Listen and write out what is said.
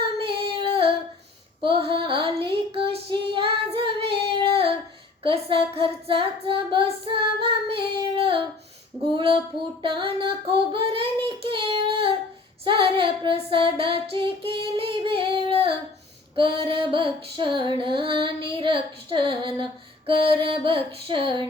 मेळ, पोहा आली कशी आज वेळ, कसा खर्चाचा बसावा मेळ. गुळ फुटाण खोबरनी केळ, साऱ्या प्रसादाची केली वेळ. कर भक्षण आणि रक्षण, कर भक्षण.